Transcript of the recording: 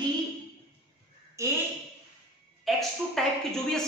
X2 type के जो भी।